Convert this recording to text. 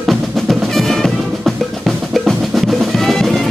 (no speech)